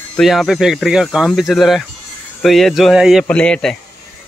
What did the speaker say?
तो यहाँ पे फैक्ट्री का काम भी चल रहा है। तो ये जो है ये प्लेट है।